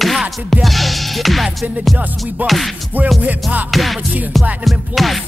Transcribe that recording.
Hot to death, get left in the dust, we bust. Real hip hop, guaranteed platinum and plus.